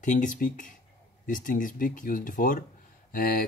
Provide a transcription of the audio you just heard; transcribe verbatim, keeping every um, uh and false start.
ThingSpeak. This ThingSpeak used for uh,